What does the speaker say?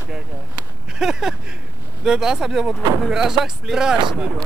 Какая. Да это на самом деле вот на виражах страшно.